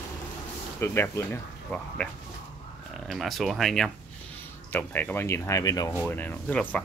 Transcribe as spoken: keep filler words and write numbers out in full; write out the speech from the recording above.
Cực đẹp luôn nhé. Wow, đẹp. Đấy, mã số hai mươi lăm. Tổng thể các bác nhìn hai bên đầu hồi này nó rất là phẳng.